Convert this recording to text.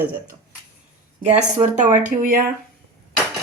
जातं. गॅसवर तवा ठेवूया.